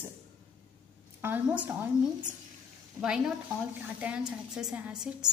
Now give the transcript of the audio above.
Almost all means why not all cations acts as acids?